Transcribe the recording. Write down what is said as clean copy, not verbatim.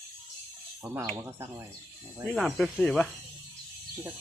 เขามาเอาว่าเขาสั่งไว้ มีน้ำเป๊ปซี่ปะ ที่